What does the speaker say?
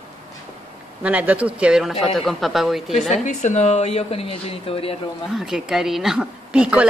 Non è da tutti avere una foto con Papa Wojtyla. Questa qui sono io con i miei genitori a Roma. Ah, che carina. Piccola.